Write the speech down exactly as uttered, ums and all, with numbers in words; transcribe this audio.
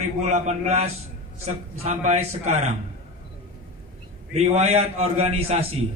ribu delapan belas sampai sekarang. Riwayat organisasi.